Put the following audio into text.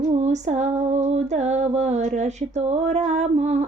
14 વરસ તો રામ.